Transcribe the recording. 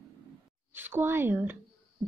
Square.